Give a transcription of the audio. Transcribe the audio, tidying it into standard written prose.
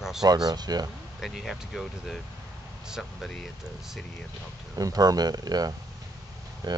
Process. Progress, yeah. And you have to go to the somebody at the city and talk to them. And permit, yeah.